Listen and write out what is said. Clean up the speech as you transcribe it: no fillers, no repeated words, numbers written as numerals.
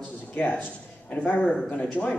As a guest. And if I were ever going to join